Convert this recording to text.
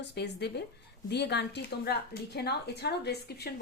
Space দেবে, দিয়ে গানটি তোমরা লিখে নাও। এছাড়াও ডেসক্রিপশন।